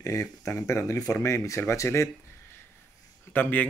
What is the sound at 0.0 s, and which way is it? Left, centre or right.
Speech, left.